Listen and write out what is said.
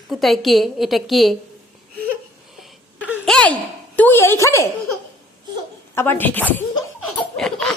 কোথায় কে? এটা কে? এই তুই এইখানে? আবার ঢেকেছে।